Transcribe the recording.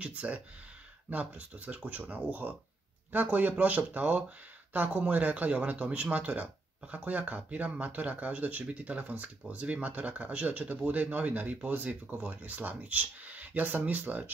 Naprosto cvrkuću na uho. Kako je prošaptao, tako mu je rekla Jovana Tomić Matora. Pa kako ja kapiram, Matora kaže da će biti telefonski pozivi, Matora kaže da će da bude novinari poziv, govorio je Slavnić. Ja sam mislila da